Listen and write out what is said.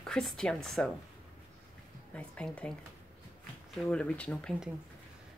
Christiansø. Nice painting. They're all original paintings.